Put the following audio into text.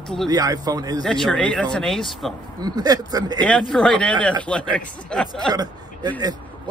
The iPhone is that's your that's an A's phone. It's an Android and athletics. It's gonna.